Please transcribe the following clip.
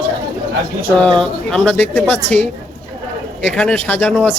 তো আমরা দেখতে পাচ্ছি এখানে সাজানো আছে।